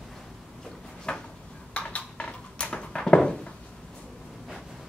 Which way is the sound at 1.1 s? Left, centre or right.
Centre.